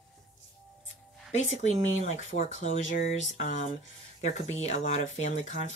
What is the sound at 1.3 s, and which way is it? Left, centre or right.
Speech, left.